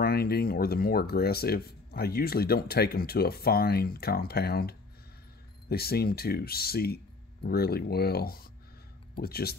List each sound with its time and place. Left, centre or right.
0.0 s speech: left